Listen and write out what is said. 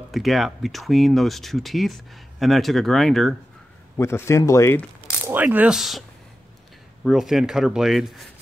The gap between those two teeth, and then I took a grinder with a thin blade like this, real thin cutter blade.